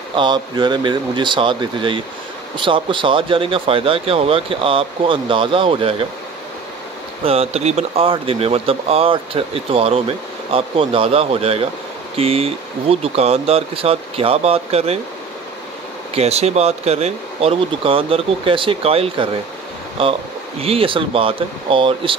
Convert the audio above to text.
आप जो है ना मुझे साथ देते जाइए। उस आपको साथ जाने का फ़ायदा क्या होगा कि आपको अंदाज़ा हो जाएगा तकरीबन 8 दिन में, मतलब 8 इतवारों में आपको अंदाज़ा हो जाएगा कि वो दुकानदार के साथ क्या बात कर रहे हैं, कैसे बात कर रहे हैं और वो दुकानदार को कैसे कायल कर रहे हैं। यही असल बात है। और इस।